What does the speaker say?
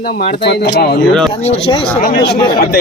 ಮಾಡ್ತಾ ಇದ್ದೀವಿ. ಮತ್ತೆ.